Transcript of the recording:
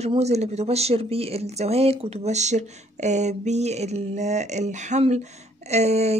الرموز اللي بتبشر بالزواج وتبشر بالحمل.